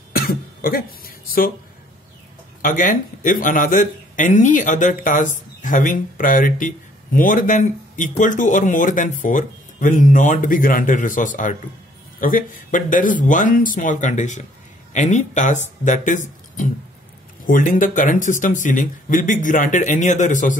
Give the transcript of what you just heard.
Okay, so again, if any other task having priority more than equal to or more than 4 will not be granted resource R2. Okay, but there is one small condition. Any task that is holding the current system ceiling will be granted any other resources.